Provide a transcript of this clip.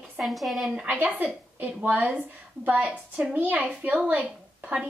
scented, and I guess it was, but to me I feel like Putty